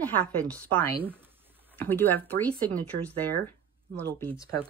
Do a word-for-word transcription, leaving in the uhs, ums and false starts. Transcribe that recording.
A half inch spine. We do have three signatures there, little beads poke.